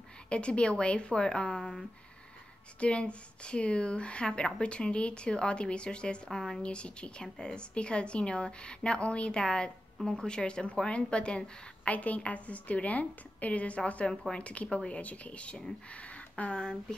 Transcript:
It to be a way for students to have an opportunity to all the resources on UCG campus, because, you know, not only that Hmong culture is important, but then I think as a student, it is also important to keep up with your education.